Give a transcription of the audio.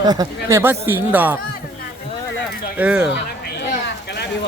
แม่บ่สิงดอก เออ